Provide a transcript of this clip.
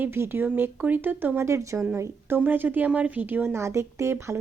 Video make করি তো তোমাদের জন্যই। তোমরা যদি আমার ভিডিও না দেখতে, ভালো।